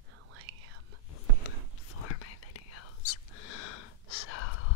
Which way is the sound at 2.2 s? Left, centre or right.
Left.